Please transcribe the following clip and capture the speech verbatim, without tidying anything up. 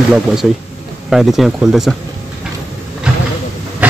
Block भइसक्यो र अहिले चाहिँ यहाँ खोल्दैछ।